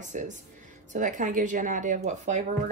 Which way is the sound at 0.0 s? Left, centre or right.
Centre.